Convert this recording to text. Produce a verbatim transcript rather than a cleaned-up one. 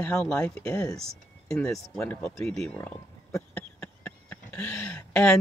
Hell life is in this wonderful three D world. And